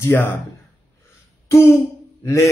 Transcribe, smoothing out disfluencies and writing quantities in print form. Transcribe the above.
Diable. Tous les